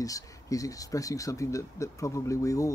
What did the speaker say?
He's expressing something that probably we all